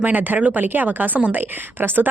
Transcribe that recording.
ధరలు పలికే అవకాశం ఉంది. ప్రస్తుత.